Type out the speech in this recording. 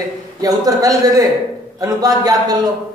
या उत्तर पहले दे दे, अनुपात ज्ञात कर लो।